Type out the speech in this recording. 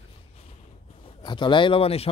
Hát a Leila van, és a